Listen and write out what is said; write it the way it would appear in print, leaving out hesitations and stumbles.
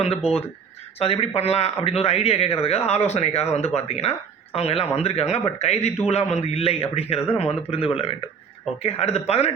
வந்து போகுது. ஸோ அது எப்படி பண்ணலாம் அப்படின்னு ஒரு ஐடியா கேட்கறதுக்கு ஆலோசனைக்காக வந்து பார்த்தீங்கன்னா அவங்க எல்லாம் வந்திருக்காங்க. பட் கைதி 2லாம் வந்து இல்லை அப்படிங்கிறத நம்ம வந்து புரிந்து கொள்ள வேண்டும். ஓகே, அடுத்து 18.